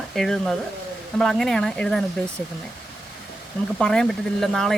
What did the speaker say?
എഴുതുന്നത്. നമ്മൾ അങ്ങനെയാണ് എഴുതാൻ ഉദ്ദേശിച്ചേക്കുന്നത്. നമുക്ക് പറയാൻ പറ്റത്തില്ലല്ലോ നാളെ.